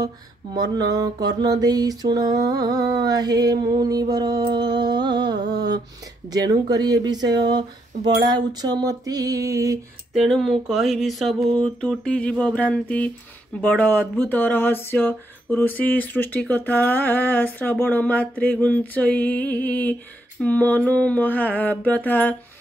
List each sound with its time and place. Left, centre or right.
0.0 s music: right
6.3 s music: right
10.1 s a sound: centre
13.6 s speech: left